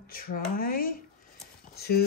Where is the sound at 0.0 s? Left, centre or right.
Left.